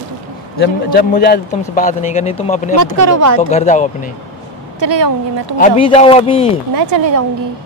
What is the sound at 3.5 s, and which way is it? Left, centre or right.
Speech, centre.